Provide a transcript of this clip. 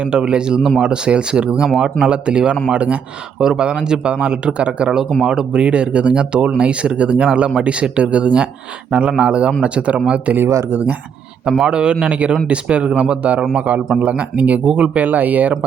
என்ற வில்லேஜ்லேருந்து மாடு சேல்ஸுக்கு இருக்குதுங்க. மாடு நல்லா தெளிவான மாடுங்க. ஒரு 15-14 லிட்டர் கறக்கிற அளவுக்கு மாடு ப்ரீடு இருக்குதுங்க. தோல் நைஸ் இருக்குதுங்க. நல்லா மடி செட்டு இருக்குதுங்க. நல்லா 4 காம் நட்சத்திரம் மாதிரி தெளிவாக இருக்குதுங்க. இந்த மாடு வேணும்னு நினைக்கிறவங்க டிஸ்பிளே இருக்கிற நம்பர் தாராளமாக கால் பண்ணலாங்க. நீங்கள் கூகுள் பேயில் 5000.